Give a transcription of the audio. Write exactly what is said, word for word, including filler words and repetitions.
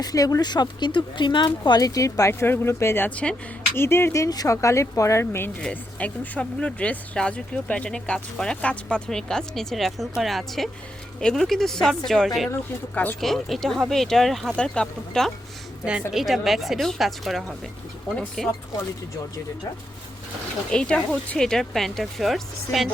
আসলে এগুলো সব কিন্তু প্রিমিয়াম কোয়ালিটির পার্টওয়ারগুলো পেয়ে যাচ্ছেন। ঈদের দিন সকালে পরার মেইন ড্রেস, একদম সবগুলো ড্রেস রাজকীয় প্যাটার্নে কাজ করা, কাজ পাথরের কাজ, নিচে র্যাফেল করা আছে। এগুলো কিন্তু সফট জর্জেট। প্যানেলেও কিন্তু কাজ করা। ওকে, এটা হবে এটার হাতার কাপড়টা, দেন এটা ব্যাক সাইডেও কাজ করা হবে। ওকে। অনেক সফট কোয়ালিটির জর্জেট এটা। এইটা হচ্ছে এটার প্যান্টটা শর্টস প্যান্ট।